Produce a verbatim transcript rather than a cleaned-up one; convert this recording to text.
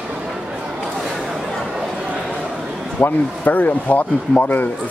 One very important model is